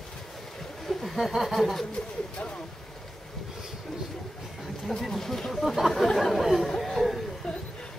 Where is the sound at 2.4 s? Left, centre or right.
Left.